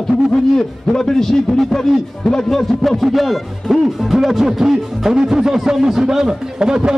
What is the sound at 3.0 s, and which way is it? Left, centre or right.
Speech, centre.